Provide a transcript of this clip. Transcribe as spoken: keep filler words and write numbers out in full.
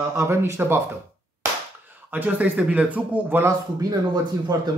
Avem niște baftă. Acesta este bilețucul, vă las cu bine, nu vă țin foarte mult.